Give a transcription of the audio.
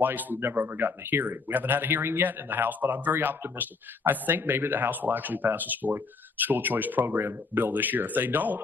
We've never ever gotten a hearing. We haven't had a hearing yet in the House, but I'm very optimistic. I think maybe the House will actually pass a school choice program bill this year. If they don't,